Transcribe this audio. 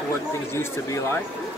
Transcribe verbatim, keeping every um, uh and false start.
What things used to be like.